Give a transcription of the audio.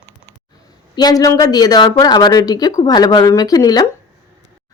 পেঁয়াজ লঙ্কা দিয়ে দেওয়ার পর আবারও এটিকে খুব ভালোভাবে মেখে নিলাম।